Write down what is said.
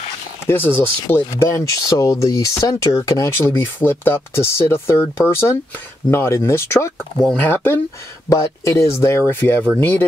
This is a split bench, so the center can actually be flipped up to sit a third person. Not in this truck, won't happen, but it is there if you ever need it.